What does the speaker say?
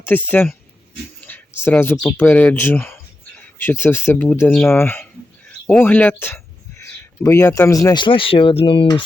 Зразу попереджу, що це все буде на огляд, бо я там знайшла ще одну місце.